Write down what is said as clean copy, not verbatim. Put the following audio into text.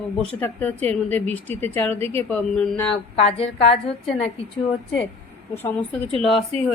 বসে থাকতে হচ্ছে। এর মধ্যে বৃষ্টিতে চারোদিকে না কাজের কাজ হচ্ছে না কিছু হচ্ছে, সমস্ত কিছু লসই।